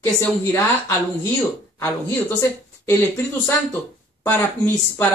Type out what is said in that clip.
Que se ungirá al ungido, al ungido. Entonces, el Espíritu Santo para